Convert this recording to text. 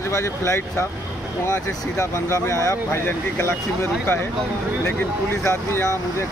बजे फ्लाइट था, वहाँ से सीधा बांद्रा में आया, भाईजान की गैलेक्सी में रुका है, लेकिन पुलिस आदमी यहाँ मुझे।